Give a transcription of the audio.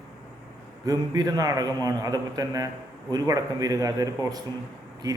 ഗംഭീര നാടകമാണ്. അതേപോലെ തന്നെ ഒരു വടക്കം വീരഗാഥയുടെ പോസ്റ്ററും.